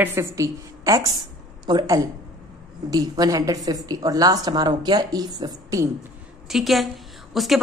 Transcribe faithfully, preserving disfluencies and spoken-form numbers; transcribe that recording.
Fifty, x और L D one hundred fifty और last हमारा हो गया ई फिफ्टीन, ठीक है। उसके।